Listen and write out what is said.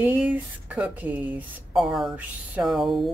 These cookies are so